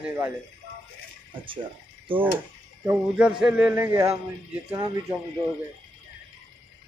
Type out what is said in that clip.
वाले। अच्छा, तो उधर से ले लेंगे हम जितना भी तुम दोगे।